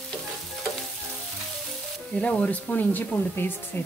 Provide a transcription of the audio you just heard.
இதில் ஒரு ஸ்பூன் இஞ்சி பூண்டு பேஸ்ட்.